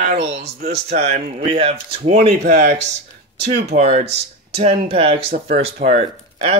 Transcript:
Battles. This time we have 20 packs, 2 parts, 10 packs the first part.